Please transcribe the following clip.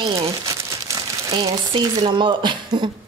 And season them up.